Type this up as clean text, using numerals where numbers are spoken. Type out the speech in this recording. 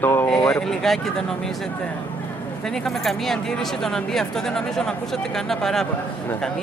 Το έργο. Λιγάκι δεν νομίζετε; Δεν είχαμε καμία αντίρρηση το να μπει αυτό, δεν νομίζω να ακούσατε κανένα παράπονο. Ναι. Καμία.